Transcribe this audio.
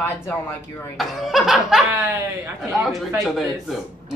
I don't like you right now. Right. I can't even fake this. Too.